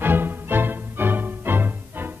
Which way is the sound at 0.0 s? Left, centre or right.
Right.